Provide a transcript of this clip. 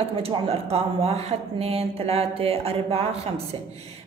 مجموعة من الأرقام 1 2 3 4 5.